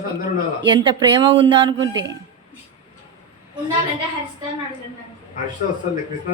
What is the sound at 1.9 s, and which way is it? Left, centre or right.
Speech, right.